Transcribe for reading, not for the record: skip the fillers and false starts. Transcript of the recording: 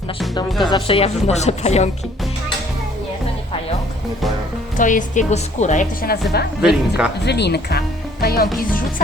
W naszym domu to zawsze ja wynoszę pająki. Nie, to nie pająk. Nie pająk. To jest jego skóra. Jak to się nazywa? Wylinka. Wylinka. Pająki zrzucają.